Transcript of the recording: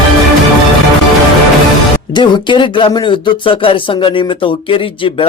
The Hukkeri ಗ್ರಾಮೀಣ ವಿದ್ಯುತ್ ಸಹಕಾರಿ ಸಂಘ ನಿಯಮಿತ ಹುಕ್ಕೇರಿ ಜಿ.